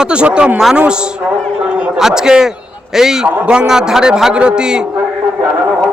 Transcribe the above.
শত শত মানুষ আজকে এই গঙ্গার ধারে ভাগীরথী।